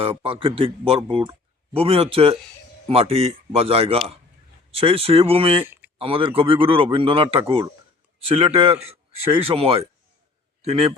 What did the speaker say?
প্রাকৃতিক ভরপুর ভূমি হচ্ছে মাটি বা জায়গা। সেই শ্রীভূমি আমাদের কবিগুরু রবীন্দ্রনাথ ঠাকুর সিলেটের সেই সময় তিনি।